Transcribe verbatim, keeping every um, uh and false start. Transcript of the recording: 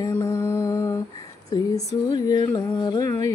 Shri Suryanarayana.